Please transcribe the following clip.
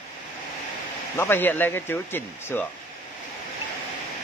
Nó phải hiện lên cái chữ chỉnh sửa.